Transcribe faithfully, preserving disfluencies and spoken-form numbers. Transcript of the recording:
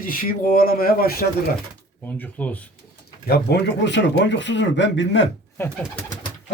Dişiyi kovalamaya başladılar. Boncuklu olsun. Ya boncuklusunu, boncuksuzunu ben bilmem.